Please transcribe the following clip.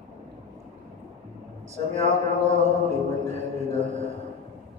سمع الله لمن حمده.